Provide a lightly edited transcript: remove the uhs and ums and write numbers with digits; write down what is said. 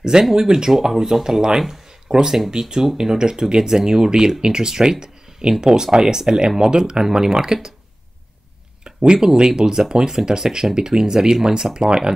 Then we will draw a horizontal line crossing B2 in order to get the new real interest rate in both ISLM model and money market. We will label the point of intersection between the real money supply and